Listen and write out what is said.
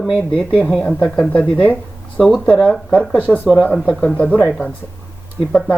May ದೇತೆ high ಅಂತಕ್ಕಂಥದ್ದಿದೆ. So ಉತ್ತರ ಕರ್ಕಶ ಸ್ವರ ಅಂತಕ್ಕಂಥದ್ದು ರೈಟ್ ಆನ್ಸರ್. 24.